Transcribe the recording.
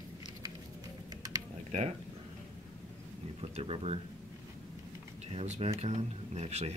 Like that. And you put the rubber tabs back on, and they actually